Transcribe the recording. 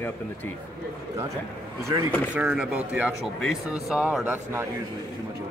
Up in the teeth. Gotcha. Is there any concern about the actual base of the saw, or that's not usually too much of a